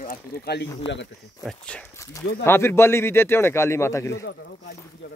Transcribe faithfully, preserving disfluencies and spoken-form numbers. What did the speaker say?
तो काली की पूजा करते थे। अच्छा हाँ, फिर बलि भी देते हो ना काली माता के लिए। काली की पूजा।